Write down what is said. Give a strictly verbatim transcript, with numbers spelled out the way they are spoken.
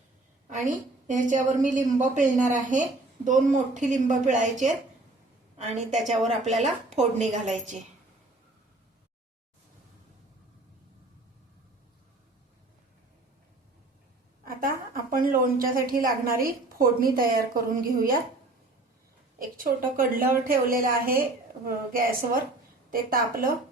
आणि ह्याच्यावर मी लिंब पिळणार आहे. दोन मोठी लिंब पिळायचे आणि त्याच्यावर आपल्याला फोडणी घालायची. आता आपण लोणच्यासाठी लागणारी फोडणी तयार करून घेऊया. एक छोटं कडलं ठेवलेलं आहे गॅसवर, ते तापलं.